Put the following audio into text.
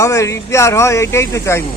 হবে, রিপেয়ার হয়, এটাই তো চাইবো।